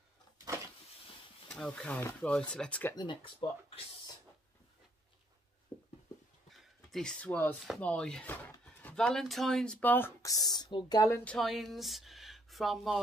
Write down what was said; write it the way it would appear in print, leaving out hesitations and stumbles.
Okay, right, so let's get the next box. This was my Valentine's box, or Galentine's, from my